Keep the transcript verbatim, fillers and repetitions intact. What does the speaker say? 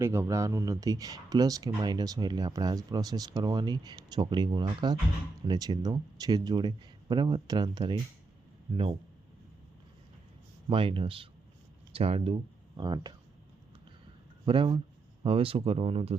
ગભરાવાનું નથી. પ્લસ કે માઇનસ હોય એટલે આપણે આ જ પ્રોસેસ કરવાની, ચોકડી ગુણાકાર અને છેદનો છેદ જોડે, બરાબર? ત્રણ તરી નવ માઇનસ ચાર દુ આઠ, બરાબર? હવે શું કરવાનું? તો